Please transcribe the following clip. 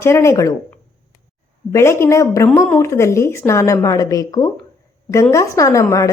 ಆಚರಣೆಗಳು: ಬೆಳಗಿನ ಬ್ರಹ್ಮ ಮುಹೂರ್ತದಲ್ಲಿ ಸ್ನಾನ ಮಾಡಬೇಕು. ಗಂಗಾ ಸ್ನಾನ.